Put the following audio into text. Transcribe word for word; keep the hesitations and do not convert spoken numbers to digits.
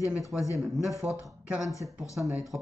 Et troisième, neuf autres, quarante-sept pour cent dans les trois.